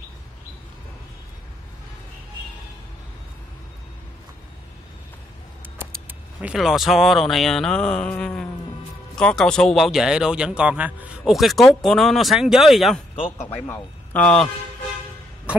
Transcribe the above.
Mấy cái lò xo đồ này nó có cao su bảo vệ đồ vẫn còn ha. Ô, cái cốt của nó sáng giới vậy không? Cốt còn 7 màu. Không.